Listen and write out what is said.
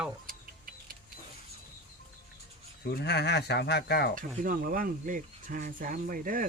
055359 ครับพี่น้องระวังเลข53ไว้เด้อ